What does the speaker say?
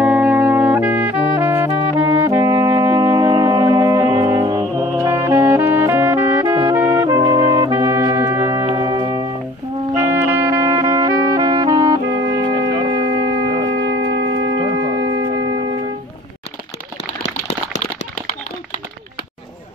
(no speech)